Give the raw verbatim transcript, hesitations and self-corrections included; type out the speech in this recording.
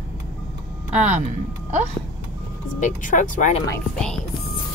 Um, ugh, this big truck's right in my face.